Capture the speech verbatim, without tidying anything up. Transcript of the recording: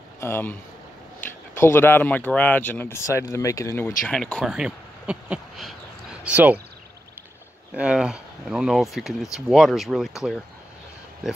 Um, I pulled it out of my garage and I decided to make it into a giant aquarium. So, uh, I don't know if you can, its water's really clear.